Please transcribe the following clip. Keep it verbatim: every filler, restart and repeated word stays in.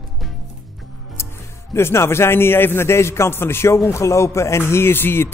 Dus nou, we zijn hier even naar deze kant van de showroom gelopen en hier zie je.